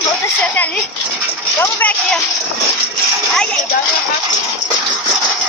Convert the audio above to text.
Vou descer até ali. Vamos ver aqui, ó. Ai, ai.